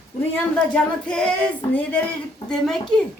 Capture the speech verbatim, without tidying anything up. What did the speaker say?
Bunun yanında canı tez ne der demek ki?